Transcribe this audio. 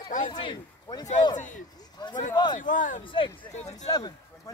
19, 24, 25, 26, 27.